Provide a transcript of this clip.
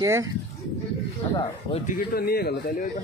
কে? আচ্ছা, ওই টিকিটটা নিয়ে গেল তাহলে।